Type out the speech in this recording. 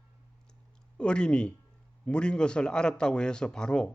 얼음이 물인 것을 알았다고 해서 바로